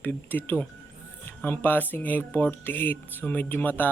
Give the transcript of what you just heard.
52. Ang passing ay 48. So medyo mataas.